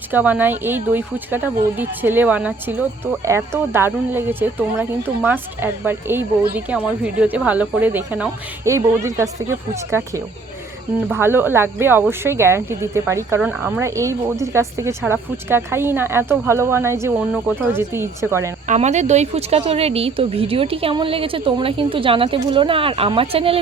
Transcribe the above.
ফুচকা বানায়। এই দই ফুচকাটা বৌদির ছেলে বানাচ্ছিল, তো এত দারুণ লেগেছে। তোমরা কিন্তু মাস্ট একবার এই বৌদিকে আমার ভিডিওতে ভালো করে দেখে নাও, এই বৌদির কাছ থেকে ফুচকা খেও, ভালো লাগবে অবশ্যই গ্যারান্টি দিতে পারি, কারণ আমরা এই বৌদির কাছ থেকে ছাড়া ফুচকা খাই না। এত ভালো বানায় যে অন্য কোথাও যেতে ইচ্ছে করে না। আমাদের দই ফুচকা তো রেডি। তো ভিডিওটি কেমন লেগেছে তোমরা কিন্তু জানাতে ভুলো না, আর আমার চ্যানেলে।